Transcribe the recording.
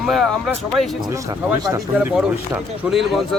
আমরা সবাই এসেছিলাম, সবাই পার্টির যারা বড়, সুনীল বনসাল।